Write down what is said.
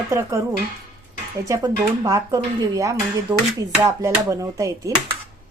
एकत्र करून याच्या पण दोन भाग करून घेऊया, म्हणजे दोन पिझ्झा आपल्याला बनवता येतील.